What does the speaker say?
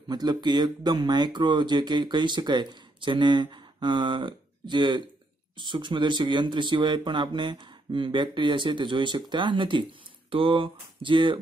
મતલબ કે એકદમ માઇક્રો જે કહી શકાય, જેને જે સૂક્ષ્મદર્શક યંત્ર સિવાય પણ આપણે બેક્ટેરિયા છે તે જોઈ શકતા નથી. તો જે